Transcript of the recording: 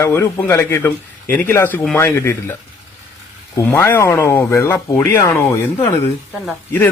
ഒരു ഉപ്പും കലക്കിയിട്ടും എനിക്ക് ലാസ്റ്റ് കുമ്മായം കിട്ടിയിട്ടില്ല. കുമ്മായമാണോ വെള്ളപ്പൊടിയാണോ എന്താണിത്? ഇത്?